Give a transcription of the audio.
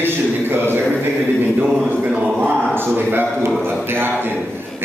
Because everything that they've been doing has been online, so they have to adapt and